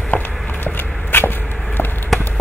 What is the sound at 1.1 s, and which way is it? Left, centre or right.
Arrow, left.